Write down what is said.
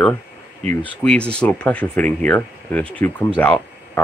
You squeeze this little pressure fitting here, and this tube comes out.